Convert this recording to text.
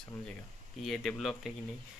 समझेगा कि ये डेवलप्ड है कि नहीं।